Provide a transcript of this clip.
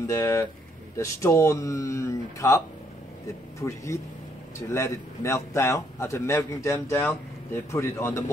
The stone cup, they put heat to let it melt down. After melting them down, they put it on the.